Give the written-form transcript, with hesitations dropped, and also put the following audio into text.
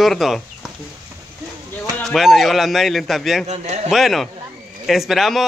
Turno. Bueno, llegó la Maylin también. Bueno, esperamos.